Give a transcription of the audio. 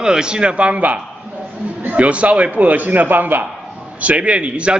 恶心的方法，有稍微不恶心的方法，随便你，你只要。